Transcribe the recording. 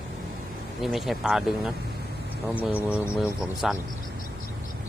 นี่ไม่ใช่ปลาดึงนะ เพราะมือผมสั่น